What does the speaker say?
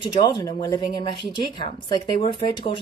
To Jordan and were living in refugee camps. Like, they were afraid to go to